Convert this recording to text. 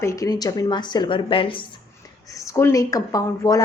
પૈકીની જમીનમાં silver bells સ્કૂલની કમ્પાઉન્ડ વોલ.